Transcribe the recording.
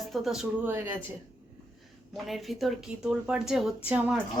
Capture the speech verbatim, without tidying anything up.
ব্যস্ততা শুরু হয়ে গেছে, মনের ভিতর কি তোলপাড় যে হচ্ছে আমার।